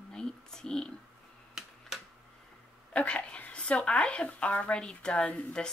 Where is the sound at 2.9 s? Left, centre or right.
Left.